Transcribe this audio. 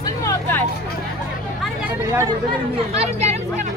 Yaa booy, da ngay nuyoo.